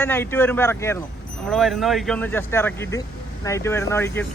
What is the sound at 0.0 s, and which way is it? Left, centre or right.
Speech, centre.